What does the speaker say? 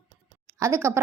அதுக்கப்புறம்.